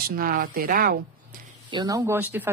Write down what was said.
Na lateral, eu não gosto de fazer.